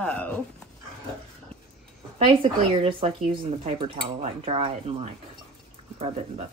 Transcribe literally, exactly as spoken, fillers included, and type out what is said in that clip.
Oh. Basically, you're just like using the paper towel to like dry it and like rub it and buff.